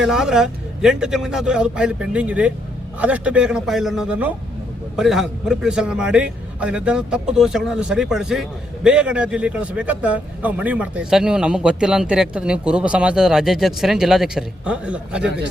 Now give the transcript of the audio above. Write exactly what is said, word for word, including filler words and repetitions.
ಇಲ್ಲ ಆದ್ರೆ ಎಂಟು ತಿಂಗಳಿಂದ ಅದು ಅದು ಫೈಲ್ ಪೆಂಡಿಂಗ್ ಇದೆ. ಆದಷ್ಟು ಬೇಗನೆ ಫೈಲ್ ಅನ್ನೋದನ್ನು ಪರಿ ಹಾಂ, ಮರುಪರಿಶೀಲನೆ ಮಾಡಿ ಅದರಲ್ಲಿದ್ದ ತಪ್ಪು ದೋಷಗಳನ್ನು ಅಲ್ಲಿ ಸರಿಪಡಿಸಿ ಬೇಗನೆ ದಿಲ್ಲಿ ಕಳಿಸಬೇಕಂತ ನಾವು ಮನವಿ ಮಾಡ್ತಾ ಇದ್ದೀವಿ. ಸರ್, ನೀವು ನಮಗೆ ಗೊತ್ತಿಲ್ಲ ಅಂತೀರಿ ಆಗ್ತದೆ. ನೀವು ಕುರುಬ ಸಮಾಜದ ರಾಜ್ಯಾಧ್ಯಕ್ಷರೇನು ಜಿಲ್ಲಾಧ್ಯಕ್ಷರಿ? ಹಾಂ, ಇಲ್ಲ, ರಾಜ್ಯಾಧ್ಯಕ್ಷ.